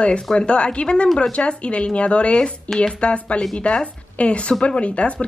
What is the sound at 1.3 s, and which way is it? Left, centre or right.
Speech, left.